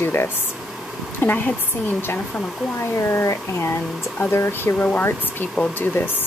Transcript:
Do this. And I had seen Jennifer McGuire and other Hero Arts people do this.